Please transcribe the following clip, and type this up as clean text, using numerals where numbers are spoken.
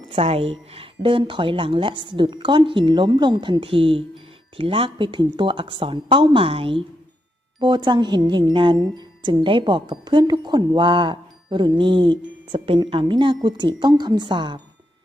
ใจ เดินถอยหลังและสะดุดก้อนหินล้มลงทันที ที่ลากไปถึงตัวอักษรเป้าหมาย โบจังเห็นอย่างนั้นจึงได้บอกกับเพื่อนทุกคนว่าหรือนี่จะเป็นอามินากุจิต้องคำสาป